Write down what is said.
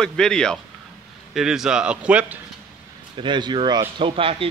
Quick video. It is equipped. It has your tow package.